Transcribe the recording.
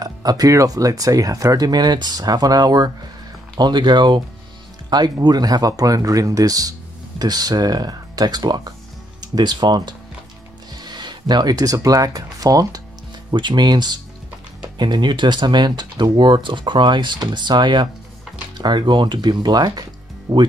A period of, let's say, 30 minutes, half an hour on the go, I wouldn't have a problem reading this text block, this font. Now it is a black font, which means in the New Testament the words of Christ, the Messiah, are going to be in black, which